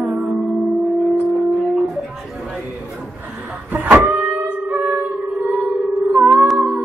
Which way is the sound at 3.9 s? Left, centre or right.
Right.